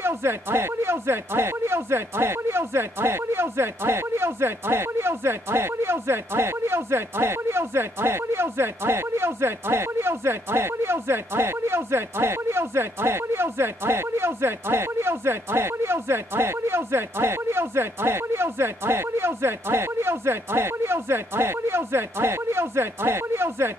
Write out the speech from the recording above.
Else 10, else 10, else 10, else 10, else 10, else 10, else 10, else 10, else 10, else 10, else 10, else 10, else 10, else 10, else 10, else 10, else 10, else 10, else 10, else 10, else 10, else 10, else 10, else 10, else 10, else 10, else 10, else 10, else 10.